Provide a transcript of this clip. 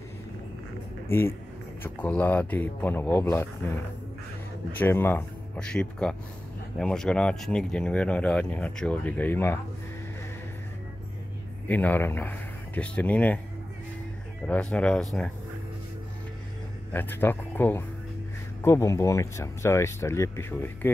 I čokoladi, ponovo oblatni, džema, ošipka. Ne može ga naći nigdje ni u jednoj radnji, znači ovdje ga ima. I naravno tjestenine, razno razne. Eto tako ko bombonica, zaista lijepih uvijek.